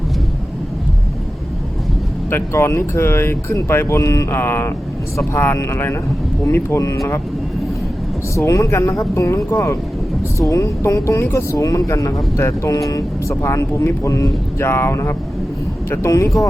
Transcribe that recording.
แต่ก่อนนี้เคยขึ้นไปบน สะพานอะไรนะภูมิพลนะครับ สูงเหมือนกันนะครับ ตรงนั้นก็สูงตรงนี้ก็สูงเหมือนกันนะครับ แต่ตรงสะพานภูมิพลยาวนะครับ แต่ตรงนี้ก็